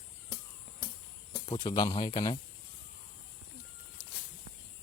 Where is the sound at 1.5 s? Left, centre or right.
Centre.